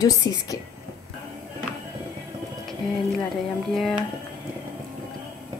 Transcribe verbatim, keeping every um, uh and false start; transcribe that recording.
Juicy sikit. Okay, inilah ayam dia.